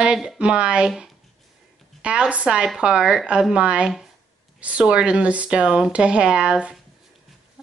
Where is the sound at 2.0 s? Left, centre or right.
Right.